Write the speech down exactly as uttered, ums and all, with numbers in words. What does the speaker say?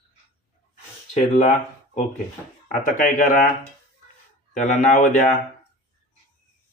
छेदला. Okay, आता काय करा, त्याला नाव द्या.